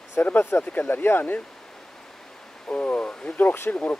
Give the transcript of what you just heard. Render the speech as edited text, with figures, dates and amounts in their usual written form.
Serbest radikaller yani o hidroksil grup.